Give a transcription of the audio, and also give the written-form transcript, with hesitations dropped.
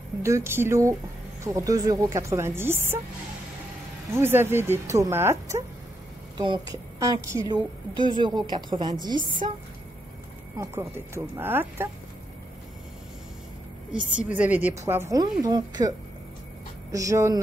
2 kilos pour 2,90 €. Vous avez des tomates, donc 1 kg, 2,90 €. Encore des tomates. Ici, vous avez des poivrons, donc jaune.